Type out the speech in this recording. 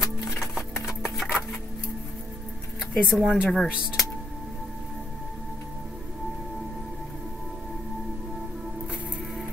Ace of Wands reversed.